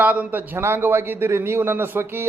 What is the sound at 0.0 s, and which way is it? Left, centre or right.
Speech, right.